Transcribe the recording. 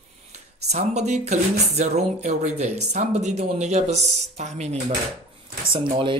Somebody cleans the room every day. Somebody o'rniga biz taxminiy bir ismni olaylik.